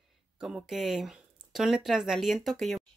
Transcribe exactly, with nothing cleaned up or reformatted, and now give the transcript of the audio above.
Como que son letras de aliento que yo.